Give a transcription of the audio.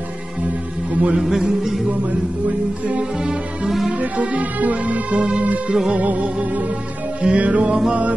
Como el mendigo ama el puente donde cobijo encontró. Quiero amar.